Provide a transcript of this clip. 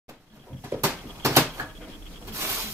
(no speech)